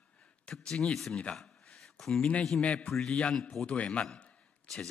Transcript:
특징이 있습니다. 국민의힘에 불리한 보도에만 제재.